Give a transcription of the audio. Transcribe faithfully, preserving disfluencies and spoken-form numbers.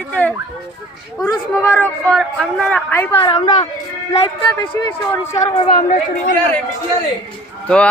উরুস মোবারক। আর আপনারা আইবার, আমরা লাইভটা বেশি বেশি করে শেয়ার করবো। আমরা শুরু করলাম। তো।